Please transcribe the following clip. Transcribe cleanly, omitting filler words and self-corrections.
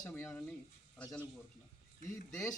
ఇవ్వాలని ప్రజలను కోరుతున్నాను. ఈ దేశ.